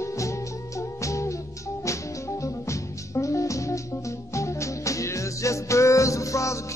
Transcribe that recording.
Yes, just birds and frogs.